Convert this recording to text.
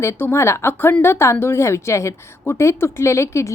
तुम्हाला अखंड तांदूळ घ्यायचे आहेत, कुठेही तुटलेले किडले.